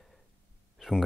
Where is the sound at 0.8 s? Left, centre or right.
Centre.